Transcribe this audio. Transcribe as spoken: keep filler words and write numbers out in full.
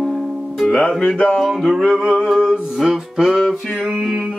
Let me down the rivers of perfume.